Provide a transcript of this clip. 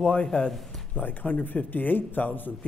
Hawaii had like 158,000 people.